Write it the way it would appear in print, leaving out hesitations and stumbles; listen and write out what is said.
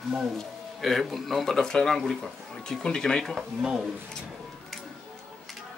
Mo. Hebu naomba daftari langu liko hapa. Kikundi kinaitwa Mo.